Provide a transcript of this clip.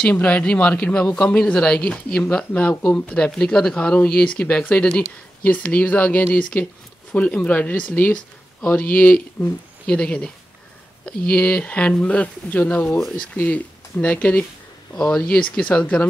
Embroidery market में आपको कम ही नज़र आएगी। ये मैं आपको रेप्लिका दिखा रहा हूँ। ये इसकी बैक साइड है जी, ये स्लीव्स आ गए हैं जी इसके, full embroidery sleeves. और ये देखें जी, ये हैंडवर्क जो ना वो इसकी नेक है जी, और ये इसके साथ गर्म।